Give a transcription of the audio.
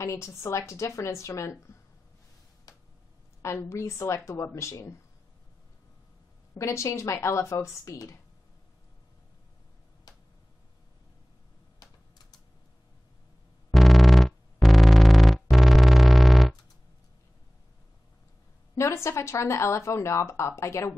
I need to select a different instrument and reselect the Wubmachine. I'm going to change my LFO speed. Notice if I turn the LFO knob up, I get a